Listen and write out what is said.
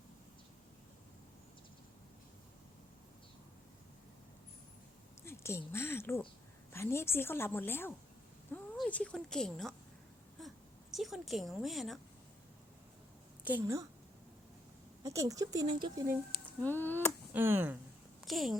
เก่งมากลูกป่านนี้ FC เขาหลับหมดแล้ว โอ้ยชี้คนเก่งเนาะ ชี้คนเก่งของแม่เนาะ เก่งเนาะ เก่งจุ๊บทีนึงจุ๊บทีนึง เก่ง